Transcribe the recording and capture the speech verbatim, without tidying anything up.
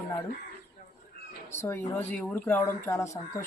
ఉన్నాడు. సో ఈరోజు ఈ ఊరికి రావడం చాలా సంతోషం.